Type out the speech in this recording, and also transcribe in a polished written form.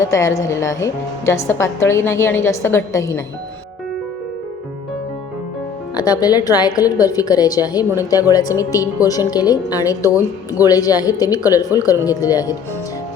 तयार झालेला आहे. जास्त पातळही नाही आणि जास्त घट्टही नाही. आता आपल्याला ट्राय कलर बर्फी करायची आहे, म्हणून त्या गोळ्याचे मी 3 पोर्शन केले आणि 2 गोळे जे आहेत ते मी कलरफुल करून घेतलेले आहेत.